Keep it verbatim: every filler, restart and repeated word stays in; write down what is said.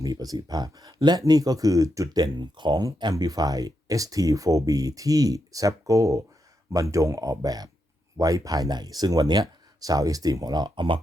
มีประสิทธิภาพ และนี่ก็คือจุดเด่นของ Amplify เอส ที โฟร์ บี ที่ Zapco บรรจงออกแบบไว้ภายใน ซึ่งวันนี้ Sound Extreme ของเราเอามา